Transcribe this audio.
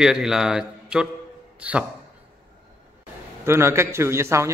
Kia thì là chốt sập. Tôi nói cách trừ như sau nhé.